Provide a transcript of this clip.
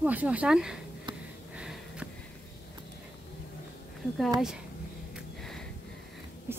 Ngos-ngosan. Tuh guys.